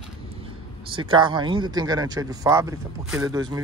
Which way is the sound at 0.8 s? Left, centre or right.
Centre.